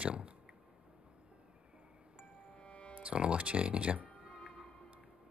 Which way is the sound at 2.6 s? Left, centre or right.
Left.